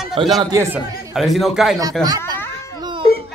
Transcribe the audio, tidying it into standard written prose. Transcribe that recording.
Ahorita no tiesa. A ver si no cae, no queda. No.